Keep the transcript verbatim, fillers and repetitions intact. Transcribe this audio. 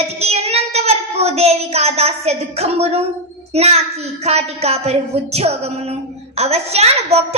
బ్రతికి ఉన్నంత వరకు దేవికా దాస్య దుఃఖంబును, నాకీ కాటి కాపరి ఉద్యోగమును అవశ్యాను భోక్త.